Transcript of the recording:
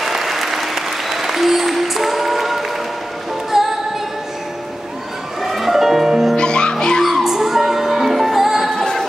You don't love me. You don't love me.